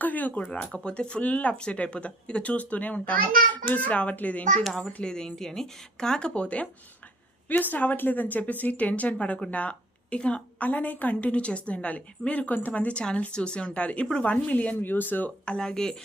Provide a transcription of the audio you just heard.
View కూడా రాకపోతే full upset అయిపోతాం. ఇక చూస్తూనే ఉంటాము, వ్యూస్ రావట్లేదు ఏంటి, రావట్లేదు ఏంటి అని. కాకపోతే వ్యూస్ రావట్లేదని చెప్పేసి టెన్షన్ పడకుండా ఇక అలానే కంటిన్యూ చేస్తూ ఉండాలి. మీరు కొంతమంది ఛానల్స్ చూసి ఉంటారు, ఇప్పుడు 1 మిలియన్ వ్యూస్ అలాగే.